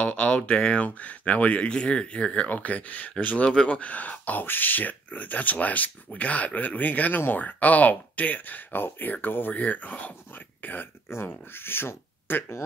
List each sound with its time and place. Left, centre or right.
0.0 s speech: left
11.1 s speech: left